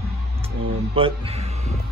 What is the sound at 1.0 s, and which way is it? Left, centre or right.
Speech, centre.